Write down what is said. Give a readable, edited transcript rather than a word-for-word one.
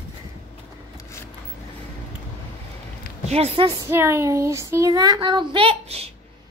Just a cereal. You see that little bitch?